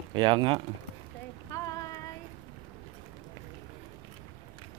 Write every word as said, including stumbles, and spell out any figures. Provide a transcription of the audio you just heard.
Kaya nga. Say hi.